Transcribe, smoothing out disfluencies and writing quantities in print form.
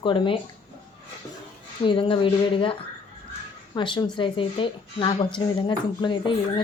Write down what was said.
కోవడమే. ఈ విధంగా వేడివేడిగా మష్రూమ్స్ రైస్ అయితే నాకు వచ్చిన విధంగా సింపుల్గా అయితే ఈ విధంగా.